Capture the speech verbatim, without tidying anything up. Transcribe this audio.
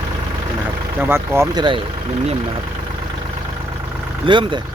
นี่นะครับจังหวะกอมจะได้นิ่มๆนะครับ ลืมแต่